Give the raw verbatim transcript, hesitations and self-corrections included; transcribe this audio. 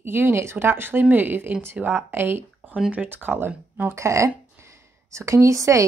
units would actually move into our eight hundred column, okay? So can you see?